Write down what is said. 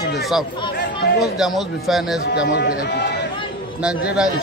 To the south. Because there must be fairness, there must be equity. Nigeria is